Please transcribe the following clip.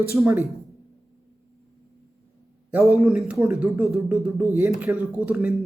ಯೋಚನೆ ಮಾಡಿ. ಯಾವಾಗಲೂ ನಿಂತ್ಕೊಂಡು ದುಡ್ಡು ದುಡ್ಡು ದುಡ್ಡು ಏನು ಕೇಳಿದ್ರು ಕೂತ್ರು.